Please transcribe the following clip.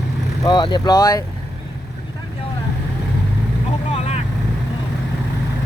ก็เรียบร้อย เอาหกล้อลาก